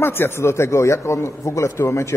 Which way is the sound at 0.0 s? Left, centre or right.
Left.